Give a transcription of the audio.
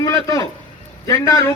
రంగులతో జెండా.